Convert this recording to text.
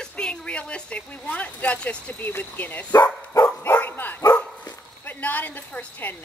Just being realistic, we want Duchess to be with Guinness very much, but not in the first 10 minutes.